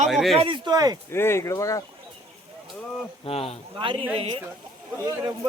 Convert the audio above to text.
मोकळा दिसतोय. ए, इकडे बघा. हा. भारी रे. एक नंबर.